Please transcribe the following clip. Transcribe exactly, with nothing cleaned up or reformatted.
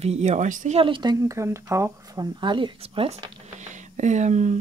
Wie ihr euch sicherlich denken könnt, auch von AliExpress. Ähm,